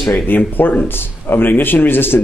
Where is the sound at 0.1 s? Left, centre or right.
Left.